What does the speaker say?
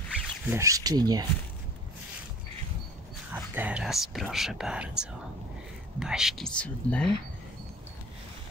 Leszczynie. A teraz proszę bardzo, Baśki cudne.